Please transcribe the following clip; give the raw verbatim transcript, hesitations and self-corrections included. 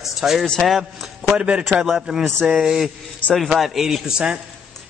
Tires have quite a bit of tread left. I'm gonna say seventy-five, eighty percent.